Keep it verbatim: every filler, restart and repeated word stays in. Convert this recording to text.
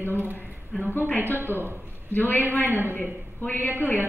ども、あの今回ちょっと上映前なので、こういう役をや